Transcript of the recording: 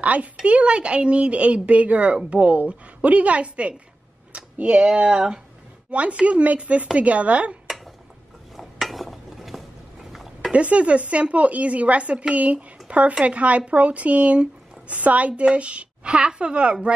I feel like I need a bigger bowl. What do you guys think? Yeah. Once you've mixed this together, this is a simple, easy recipe, perfect high protein side dish. Half of a red